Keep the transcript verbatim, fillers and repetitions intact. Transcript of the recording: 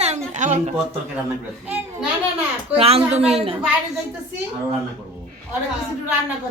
তিন পদ তরকারি রান্না করে না না না, কইছি আমরা রান্ধুনি না। একটু বাইরে যাইতেছি, আরো রান্না করবো। অনেক কিছু একটু রান্না।